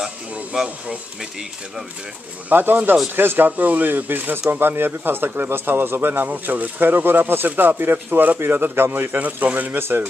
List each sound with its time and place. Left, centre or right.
0.5 s speech: right
2.5 s speech: right
6.2 s speech: right
9.4 s speech: right
9.8 s speech: right